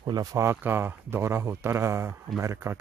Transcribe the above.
खुलफ़ा का दौरा होता रहा अमेरिका।